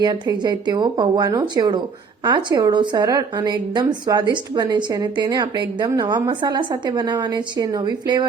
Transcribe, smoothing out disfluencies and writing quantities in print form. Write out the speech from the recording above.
તૈયાર થઈ જાય તેવો પૌવાનો ચેવડો. આ ચેવડો સરળ અને એકદમ સ્વાદિષ્ટ બને છે અને તેને આપણે એકદમ નવા મસાલા સાથે બનાવવાના છીએ, નવી ફ્લેવર.